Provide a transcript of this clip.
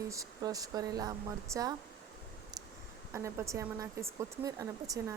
Crush કરેલા મરચાં અને પછી એમાં નાખીશ કોથમીર અને પછી.